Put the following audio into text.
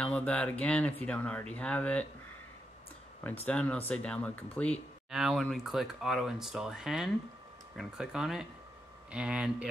Download that again if you don't already have it. When it's done, it'll say download complete. Now when we click auto install HEN, we're gonna click on it and